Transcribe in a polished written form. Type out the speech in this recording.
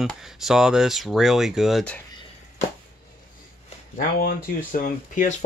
Saw this, really good. Now on to some PS4.